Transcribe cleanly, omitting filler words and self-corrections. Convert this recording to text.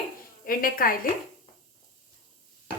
ಎಣ್ಣೆ ಕಾಯಲಿ.